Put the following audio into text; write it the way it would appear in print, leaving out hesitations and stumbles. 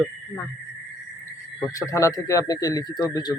না। খোকসা থানা থেকে আপনি কি লিখিত অভিযোগ?